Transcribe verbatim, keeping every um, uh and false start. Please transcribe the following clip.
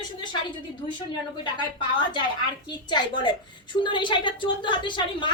সুন্দর শাড়ি যদি দুইশো নিরানব্বই টাকায় পাওয়া যায়, আর কি চাই বলেন? সুন্দর এই শাড়িটা চোদ্দ হাতের শাড়ি।